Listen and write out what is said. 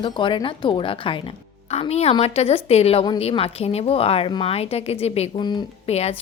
করে না, তো ওরা খায় না। আমি আমারটা জাস্ট তেল লবণ দিয়ে মাখিয়ে নেব। আর মা এটাকে যে বেগুন পেঁয়াজ।